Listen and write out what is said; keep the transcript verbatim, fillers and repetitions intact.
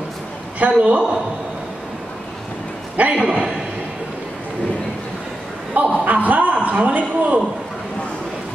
Hello, এই hello, ও আফা, আসসালামু আলাইকুম।